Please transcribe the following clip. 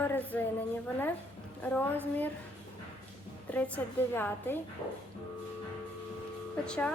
Прорезинені вони. Розмір 39. Хоча